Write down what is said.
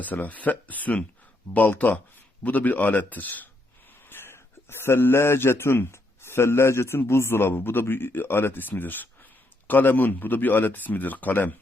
Mesela fe'sün, balta. Bu da bir alettir. Fellacetün, fellacetün buzdolabı. Bu da bir alet ismidir. Kalemun, bu da bir alet ismidir. Kalem.